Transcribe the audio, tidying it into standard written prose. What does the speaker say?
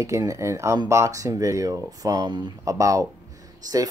Making an unboxing video from about Safe.